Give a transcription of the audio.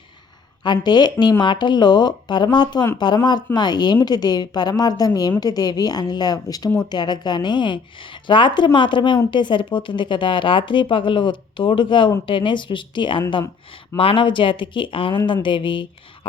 అంటే నీ మాటల్లో పరమాత్మ ఏమిటి దేవి, పరమార్థం ఏమిటి దేవి అని విష్ణుమూర్తి అడగగానే, రాత్రి మాత్రమే ఉంటే సరిపోతుంది కదా, రాత్రి పగలు తోడుగా ఉంటేనే సృష్టి అందం, మానవ జాతికి ఆనందం దేవి.